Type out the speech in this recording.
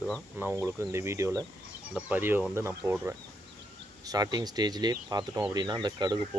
தான் நான் உங்களுக்கு இந்த வீடியோவில் இந்த பதிவை வந்து நான் போடுறேன். ஸ்டார்டிங் ஸ்டேஜ்லேயே பார்த்துட்டோம் அப்படின்னா அந்த கடுகு.